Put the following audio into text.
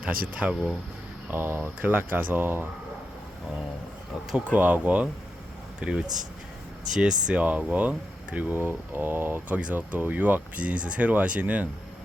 다시 타고 클락 가서 토크 어학원 그리고 GS 어학원 그리고 거기서 또 유학 비즈니스 새로 하시는.